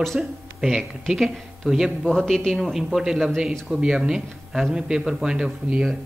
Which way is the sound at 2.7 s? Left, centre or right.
Centre.